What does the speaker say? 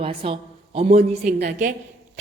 와서 어머니 생각에.